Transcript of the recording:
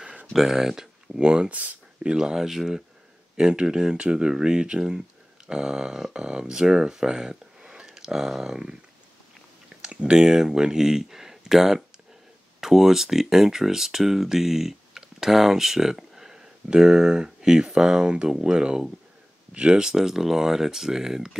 That once Elijah entered into the region of Zarephath, then when he got towards the entrance to the township, there he found the widow, just as the Lord had said.